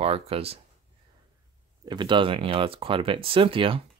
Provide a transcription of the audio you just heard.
Because if it doesn't, you know, that's quite a bit. Cynthia.